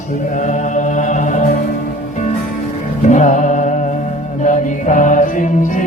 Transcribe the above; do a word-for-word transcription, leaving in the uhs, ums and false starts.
나 남이 가진.